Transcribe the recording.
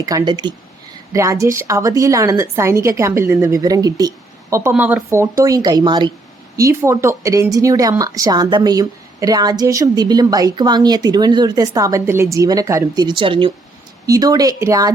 കണ്ടെത്തി. രാജേഷ് അവധിയിലാണെന്ന് സൈനിക ക്യാമ്പിൽ നിന്ന് വിവരം കിട്ടി. ഒപ്പം അവർ ഫോട്ടോയും കൈമാറി. ഈ ഫോട്ടോ രഞ്ജിനിയുടെ അമ്മ ശാന്തമ്മയും രാജേഷും ദിബിലും ബൈക്ക് വാങ്ങിയ തിരുവനന്തപുരത്തെ സ്ഥാപനത്തിലെ ജീവനക്കാരും തിരിച്ചറിഞ്ഞു. ഇതോടെ.